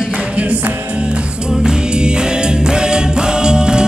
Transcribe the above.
Just as for me and Grandpa.